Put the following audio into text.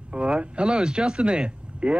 What? Hello, is Justin there? Yeah.